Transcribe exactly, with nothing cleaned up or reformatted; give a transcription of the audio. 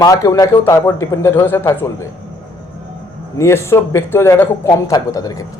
মা কেউ না কেউ তারপর ডিপেন্ডেন্ট হয়ে সে তা চলবে। নিজস্ব ব্যক্তিগত জায়গাটা খুব কম থাকবে তাদের ক্ষেত্রে।